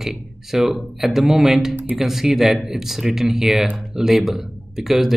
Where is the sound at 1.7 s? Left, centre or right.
Right.